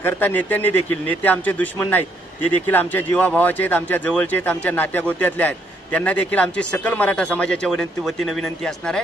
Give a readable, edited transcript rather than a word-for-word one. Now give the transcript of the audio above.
करता नेत्यांनी देखील, नेते आमचे दुश्मन नाहीत, ते देखील आमच्या जीवाभावाचे आहेत, आमच्या जवळचे आहेत, आमच्या नात्यागोत्यातले आहेत, त्यांना देखील आमची सकल मराठा समाजाच्या वतीनं विनंती असणार आहे.